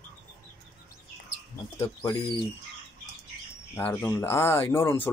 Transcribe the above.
மற்றபடி வேறு எதுவும் இல்லை. இன்னொரு ஒன்று.